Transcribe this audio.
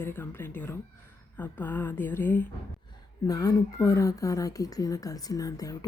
ಬೇರೆ ಕಂಪ್ಲೇಂಟ್ ಇವರು. ಅಪ್ಪ ದೇವರೇ, ನಾನು ಉಪ್ಪು ಖಾರ ಹಾಕಿ ಕ್ಲೀನಾಗಿ ಕಲಸಿಲ್ಲ ಅಂತ ಹೇಳ್ಬಿಟ್ಟು.